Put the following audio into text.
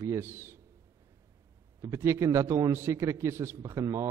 Wees. Dit beteken dat ons sekere keuses begin maak.